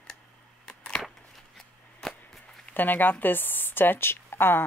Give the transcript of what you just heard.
Then I got this Stitch.